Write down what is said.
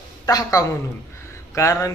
टाका म्हणून, कारण.